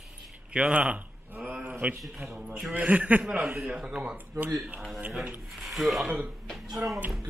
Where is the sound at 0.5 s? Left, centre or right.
Right.